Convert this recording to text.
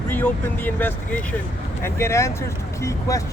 Reopen the investigation and get answers to key questions.